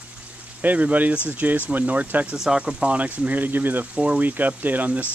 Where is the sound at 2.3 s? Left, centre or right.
Centre; by 3.8 s right.